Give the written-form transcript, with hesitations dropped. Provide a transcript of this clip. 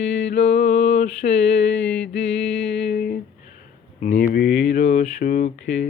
সেই দিন নিবিড় সুখে।